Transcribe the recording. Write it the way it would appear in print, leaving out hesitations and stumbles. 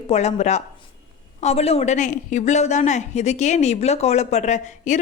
புலம்புறா. அவளும் உடனே, இவ்வளவுதானே, இதுக்கே நீ இவ்வளோ கவலைப்படுற, இரு.